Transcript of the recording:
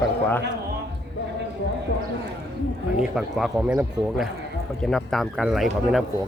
ฝั่งขวา อันนี้ฝั่งขวาของแม่น้ำโขงนะเขาจะนับตามการไหลของแม่น้ำโขง